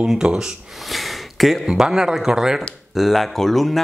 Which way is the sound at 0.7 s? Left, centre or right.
Centre.